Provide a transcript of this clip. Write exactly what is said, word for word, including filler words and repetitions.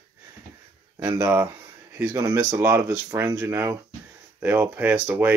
And uh, he's gonna miss a lot of his friends, you know. They all passed away.